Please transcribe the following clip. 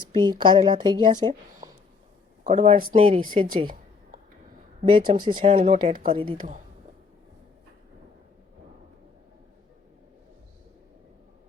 Crispy કારેલા થઈ ગયા છે. કડવાશ નહીં રહી સેજે. 2 ચમચી છેણ લોટ એડ કરી દીધો.